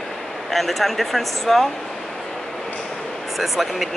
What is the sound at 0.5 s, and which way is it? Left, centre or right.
Speech, centre.